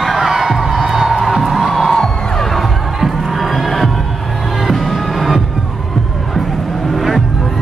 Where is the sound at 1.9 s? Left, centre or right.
Centre.